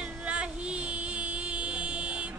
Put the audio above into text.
الرحيم.